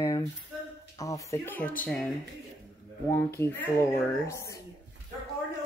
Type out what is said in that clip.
Off the kitchen, wonky floors.